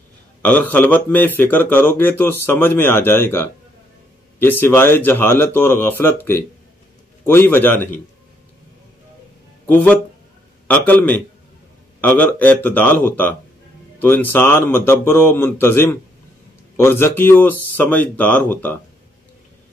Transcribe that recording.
अगर खलवत में फिक्र करोगे तो समझ में आ जाएगा कि सिवाय जहालत और गफलत के कोई वजह नहीं। कुव्वत अकल में अगर एतदाल होता तो इंसान मुदब्बर व मुंतज़िम और ज़की व समझदार होता।